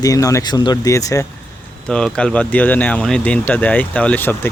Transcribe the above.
দিন অনেক সুন্দর দিয়েছে, তো কাল বাদ দিয়েও যেন এমনই দিনটা দেয়, তাহলে সব থেকে।